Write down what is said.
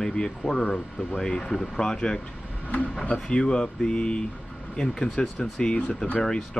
Maybe a quarter of the way through the project. A few of the inconsistencies at the very start.